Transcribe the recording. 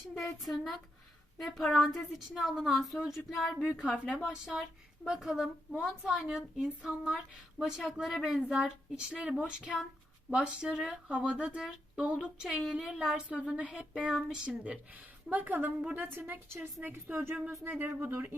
İçinde tırnak ve parantez içine alınan sözcükler büyük harfle başlar. Bakalım, Montaigne'ın insanlar başaklara benzer, içleri boşken başları havadadır, doldukça eğilirler sözünü hep beğenmişimdir. Bakalım burada tırnak içerisindeki sözcüğümüz nedir? Budur.